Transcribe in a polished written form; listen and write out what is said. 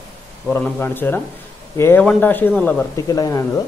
ഒരെണ്ണം കാണിച്ചു തരാം. A1 dash എന്നുള്ള വെർട്ടിക്കൽ ലൈനാണിത്.